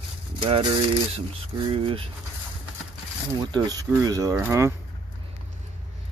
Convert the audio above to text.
Batteries, some screws. I don't know what those screws are, huh?